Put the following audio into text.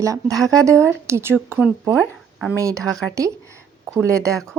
ঢাকা দেওয়ার কিছুক্ষণ পর আমি এই ঢাকাটি খুলে দেখো।